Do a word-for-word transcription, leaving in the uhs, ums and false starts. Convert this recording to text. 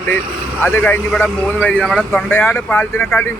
അത് കഴിഞ്ഞ് ഇവിടെ മൂന്ന് വരി, നമ്മുടെ തൊണ്ടയാട് പാലത്തിനെക്കാട്ടിയും.